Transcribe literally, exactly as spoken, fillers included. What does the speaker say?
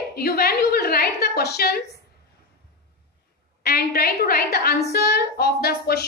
You when you will write the questions and try to write the answer of the question.